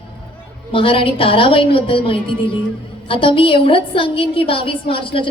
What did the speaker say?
महाराणी ताराबाईंबद्दल माहिती दिली. आता मी एवढंच सांगेन की 22 मार्चला.